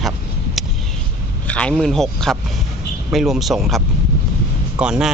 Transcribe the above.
ครับ ขาย16,000ครับ ไม่รวมส่งครับ ก่อนหน้า